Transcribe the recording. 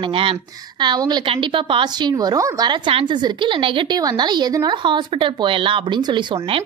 உங்களுக்கு கண்டிப்பாக பாசிட்டிவ்னு வரும், வர சான்சஸ் இருக்குது. இல்லை நெகட்டிவ் வந்தாலும் எதுனாலும் ஹாஸ்பிட்டல் போயிடலாம் அப்படின்னு சொல்லி சொன்னேன்.